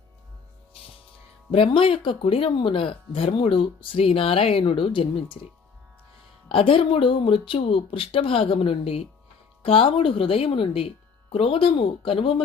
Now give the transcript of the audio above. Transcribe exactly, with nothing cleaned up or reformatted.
బ్రహ్మ యొక్క కుడిరమ్మున ధర్ముడు శ్రీనారాయణుడు జన్మించిరి. అధర్ముడు మృత్యువు పృష్ఠభాగము నుండి, కాముడు హృదయము నుండి, క్రోధము కనుబొమ్మ.